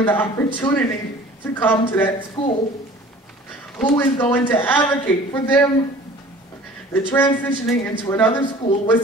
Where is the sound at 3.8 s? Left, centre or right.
Centre.